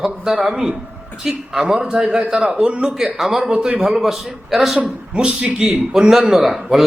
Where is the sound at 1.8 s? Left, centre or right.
Centre.